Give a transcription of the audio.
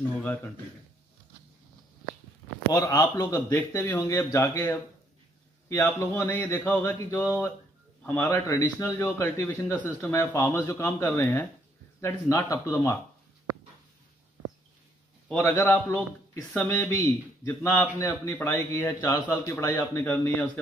होगा कंट्री में। और आप लोग अब देखते भी होंगे अब जाके अब कि आप लोगों ने ये देखा होगा कि जो हमारा ट्रेडिशनल जो कल्टीवेशन का सिस्टम है, फार्मर्स जो काम कर रहे हैं, that is not up to the mark. और अगर आप लोग इस समय भी जितना आपने अपनी पढ़ाई की है, 4 साल की पढ़ाई आपने करनी है, उसके